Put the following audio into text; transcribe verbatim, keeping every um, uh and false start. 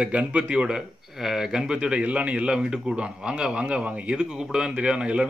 கணபதியோட கணபதியோட எல்லாரும் எல்லா வீட்டுக்கும் கூப்பிடுவாங்க, வாங்க வாங்க வாங்க. எதுக்கு கூப்பிடுதான்னு தெரியாது. நான் எல்லாரும்.